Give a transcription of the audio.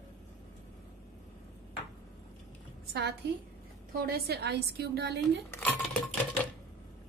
साथ ही थोड़े से आइस क्यूब डालेंगे।